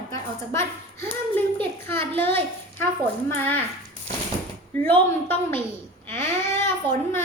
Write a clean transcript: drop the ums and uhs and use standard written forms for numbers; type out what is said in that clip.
การออกจากบ้านห้ามลืมเด็ดขาดเลย ถ้าฝนมา ล่มต้องมี ฝนมา